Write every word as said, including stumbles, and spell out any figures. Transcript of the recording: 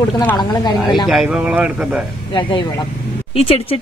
കൊടുക്കുന്ന വളങ്ങളും കാര്യങ്ങളെല്ലാം? ജൈവവളം എടുക്കുന്നത്. ജൈവവളം. ഈ ചെടിച്ചട്ടി.